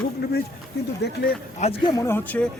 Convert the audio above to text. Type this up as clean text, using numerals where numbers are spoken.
Hooghly bridge কিন্তু দেখলে আজকে মনে হচ্ছে।